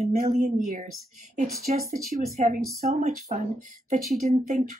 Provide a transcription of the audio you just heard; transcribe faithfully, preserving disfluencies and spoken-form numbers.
A million years. It's just that she was having so much fun that she didn't think.